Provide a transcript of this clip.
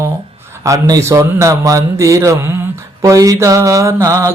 அன்னை சொன்ன மந்திரம் பொய்தானா.